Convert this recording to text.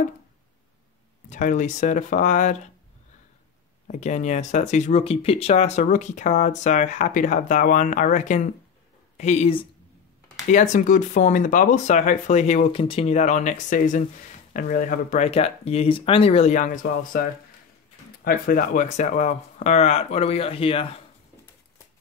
Totally certified. Again, yeah, so that's his rookie picture, so rookie card, so happy to have that one. I reckon he had some good form in the bubble, so hopefully he will continue that on next season and really have a breakout year. He's only really young as well, so hopefully that works out well. All right, what do we got here?